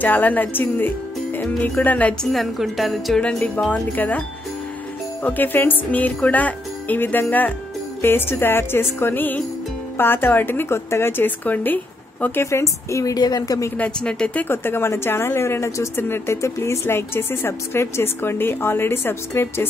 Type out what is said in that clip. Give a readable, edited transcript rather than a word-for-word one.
చాలా నచ్చింది, మీకు కూడా నచ్చింది అనుకుంటాను. చూడండి బాగుంది కదా. ఓకే ఫ్రెండ్స్, మీరు కూడా ఈ విధంగా పేస్ట్ తయారు చేసుకొని పాత వాటిని కొత్తగా చేసుకోండి. ఓకే ఫ్రెండ్స్, ఈ వీడియో కనుక మీకు నచ్చినట్టయితే, కొత్తగా మన ఛానల్ ఎవరైనా చూస్తున్నట్టయితే ప్లీజ్ లైక్ చేసి సబ్స్క్రైబ్ చేసుకోండి. Already subscribe